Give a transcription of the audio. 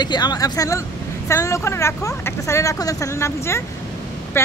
দেখি আমার স্যান্ডেল ওখানে রাখো, একটা সাইডে রাখো যেন স্যান্ডেল না ভিজে।